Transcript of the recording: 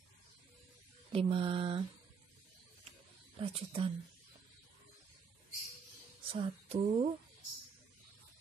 5 rajutan. 1.